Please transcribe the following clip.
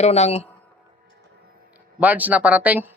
Ng barge na parating.